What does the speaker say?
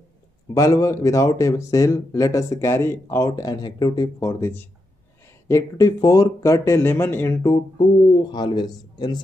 Bulb without a cell. Let us carry out an activity for this. Activity 4. Cut a lemon into two halves.